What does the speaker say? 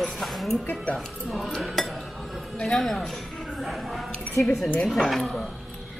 못 먹겠다. 왜냐면 집에서 냄새 나는 거야.